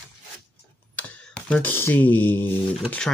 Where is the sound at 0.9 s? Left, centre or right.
Centre.